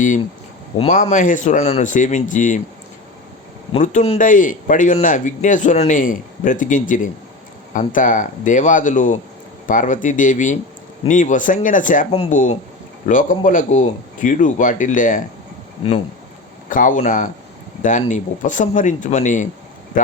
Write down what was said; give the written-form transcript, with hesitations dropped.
ఉమామహేశ్వరులను సేవించి మృతుండై పడియున్న విఘ్నేశ్వరుని బ్రతికించిరి. అంతా దేవాదులు పార్వతీదేవి, నీ వసంగిన శాపంబు లోకంబులకు కీడు వాటిల్లెను, కావున దాన్ని ఉపసంహరించుమని.